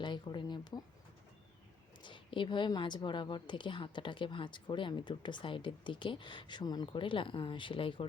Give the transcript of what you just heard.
সেলাই করে নেব। এইভাবে মাঝ বরাবর থেকে হাতাটাকে ভাঁজ করে আমি দুটো সাইডের দিকে সমান করে সেলাই করে।